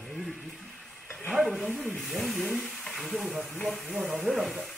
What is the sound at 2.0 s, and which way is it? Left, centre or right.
Speech, centre.